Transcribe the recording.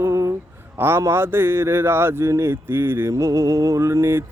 আমাদের রাজনীতির মূল নীতি।